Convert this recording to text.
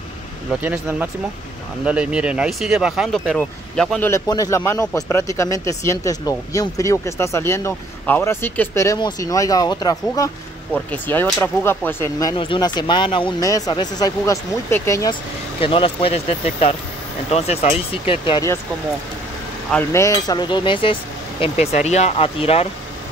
¿Lo tienes en el máximo? Ándale, miren, ahí sigue bajando, pero ya cuando le pones la mano, pues prácticamente sientes lo bien frío que está saliendo. Ahora sí que esperemos si no haya otra fuga, porque si hay otra fuga, pues en menos de una semana, un mes, a veces hay fugas muy pequeñas que no las puedes detectar. Entonces ahí sí que te harías como al mes, a los 2 meses, empezaría a tirar.